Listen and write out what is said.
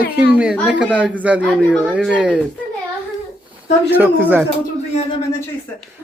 Bakayım mı? Ne kadar güzel yanıyor. Evet. Tabii canım. Çok güzel. Sen oturduğun yerden benden çay iste.